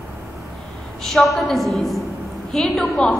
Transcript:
Shaukat Aziz. He took